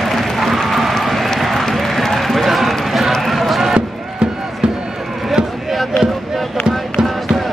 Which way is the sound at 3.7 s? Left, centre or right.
Centre.